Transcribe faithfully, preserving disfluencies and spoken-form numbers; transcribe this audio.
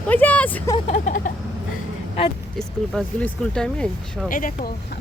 কই যাস? স্কুল বাসগুলো স্কুল টাইমে সব। এই দেখো।